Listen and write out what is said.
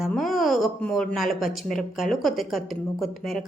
ఒక 3-4 పచ్చిమిరపకాయలు, కొద్దిగా కొత్తిమీర.